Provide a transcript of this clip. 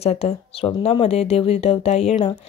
जातं. स्वप्नामध्ये देवी देवता येणं.